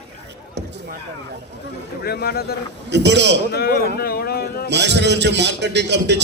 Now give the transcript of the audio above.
ఇప్పుడు మహేశ్వరం నుంచి marketing committee.